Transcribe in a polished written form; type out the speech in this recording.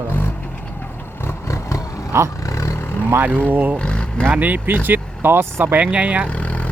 เอา มาดู งานนี้พิชิตต่อสแบงไงฮะ